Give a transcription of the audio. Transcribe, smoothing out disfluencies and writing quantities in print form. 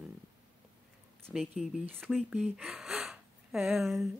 It's making me sleepy, and